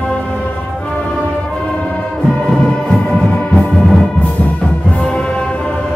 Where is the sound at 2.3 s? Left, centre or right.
Centre.